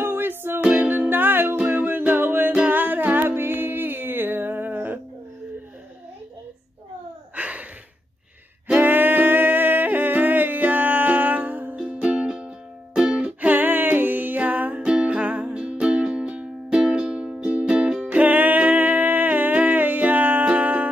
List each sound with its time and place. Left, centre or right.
0.0 s music: right
7.3 s a sound: right
8.7 s yodeling: right
11.7 s music: right